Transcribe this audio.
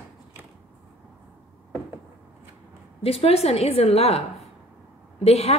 This person is in love. They have